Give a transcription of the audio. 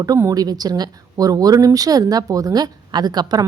போட்டு மூடி வச்சுருங்க. ஒரு நிமிஷம் இருந்தால் போதுங்க. அதுக்கப்புறம்.